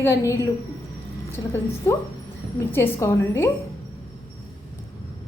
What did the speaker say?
నీళ్లు చిలకరిస్తూ మిక్స్ చేసుకోవాలండి.